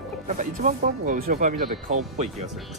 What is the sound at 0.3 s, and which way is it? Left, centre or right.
Speech, right.